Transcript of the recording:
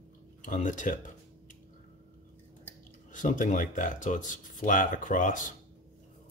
on the tip. Something like that, so it's flat across.